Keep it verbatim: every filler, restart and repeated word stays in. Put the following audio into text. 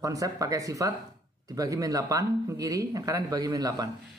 Konsep pakai sifat dibagi min delapan yang kiri, yang kanan dibagi min delapan.